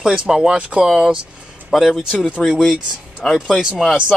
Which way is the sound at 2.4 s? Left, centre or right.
Left.